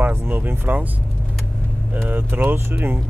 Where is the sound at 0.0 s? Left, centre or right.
Right.